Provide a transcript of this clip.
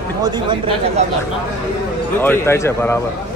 मोदी बन रहे. हो, इतायचे बराबर.